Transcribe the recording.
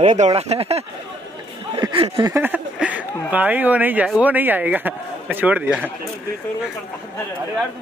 अरे दौड़ा भाई, वो नहीं जाए, वो नहीं आएगा, छोड़ दिया।